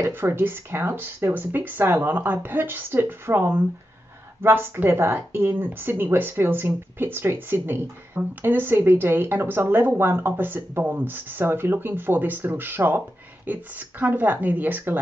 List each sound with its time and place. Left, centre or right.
0.1 s speech: right
13.5 s speech: right